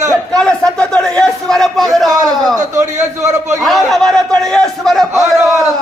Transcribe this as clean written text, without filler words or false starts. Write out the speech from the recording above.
எக்கால சத்தத்தோட இயேசு வரப்போகிறார். சத்தத்தோடு இயேசு வரப்போகிறார். ஆரவாரத்தோட இயேசு வரப்போகிறார்.